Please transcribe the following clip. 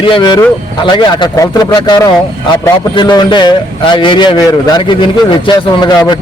Area వేరు, అలాగే అక్కడ కొలతల ప్రకారం ఆ ప్రాపర్టీలో ఉండే ఆ ఏరియా వేరు, దానికి దీనికి వ్యత్యాసం ఉంది కాబట్టి.